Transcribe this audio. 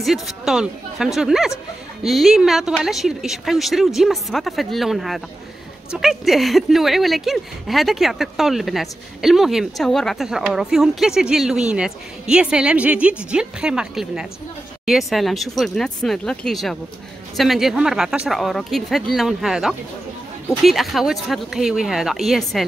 يزيد في الطول، فهمتوا البنات؟ اللي ما طوالاش يبقاو يشريو ديما الصباطه في هذا اللون هذا، تبقاي تنوعي، ولكن هذا كيعطي الطول البنات. المهم حتى هو 14 اورو، فيهم ثلاثة ديال اللوينات. يا سلام، جديد ديال بريمارك البنات. يا سلام، شوفوا البنات الصنيدلات اللي جابوا، الثمن ديالهم 14 اورو. كاين في هذا اللون هذا، وكاين الأخوات في هذا القهيوي هذا. يا سلام.